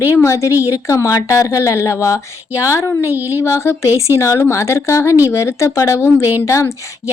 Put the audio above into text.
மாதிரி இருக்க மாட்டார்கள் அல்லவா? யார் உன்னை இழிவாக பேசினாலும் அதற்காக நீ வருத்தப்படவும் வேண்டாம்.